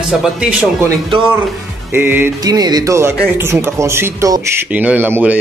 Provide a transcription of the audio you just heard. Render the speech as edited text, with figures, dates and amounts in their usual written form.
Zapatilla, un conector, tiene de todo. Acá esto es un cajoncito. Shh, ignoren la mugre ahí.